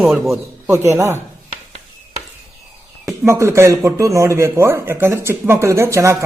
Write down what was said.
ನೋಡ್ಬೋದು, ಓಕೆನಾ? ಚಿಕ್ಕ ಮಕ್ಳ ಕೈಯಲ್ಲಿ ಕೊಟ್ಟು ನೋಡಬೇಕು, ಯಾಕಂದ್ರೆ ಚಿಕ್ಕ ಮಕ್ಕಳಿಗೆ ಚೆನ್ನಾಗಿ.